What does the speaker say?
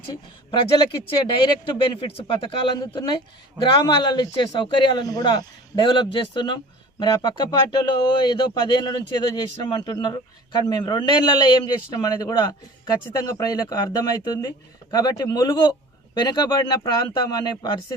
ప్రజలకిచ్చే direct benefits పథకాలు అందుతున్నాయి. గ్రామాలలో ఇచ్చే సౌకర్యాలను కూడా డెవలప్ చేస్తున్నాం. మరి ఆ పక్క పార్టీలో ఏదో 10 ఏళ్ళ నుంచి ఏదో చేసినాం అంటున్నారు, కానీ మేము 2 ఏళ్లలో ఏం చేసినాం అనేది కూడా ఖచ్చితంగా ప్రజలకు అర్థమవుతుంది. కాబట్టి ములుగు వెనుకబడిన ప్రాంతం అనే పరిస్థితి.